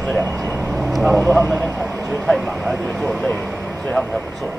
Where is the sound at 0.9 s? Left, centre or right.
Centre.